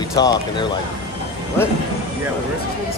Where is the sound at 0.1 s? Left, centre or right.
Centre.